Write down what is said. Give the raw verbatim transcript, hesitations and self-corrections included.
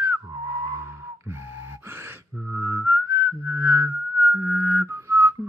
(no speech)